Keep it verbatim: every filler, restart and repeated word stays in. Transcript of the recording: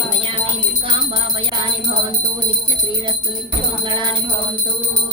భయామి దుర్గాంబా భయాని భవంతు. నిత్య శ్రీరస్తు, నిత్య మంగళాని భవంతు.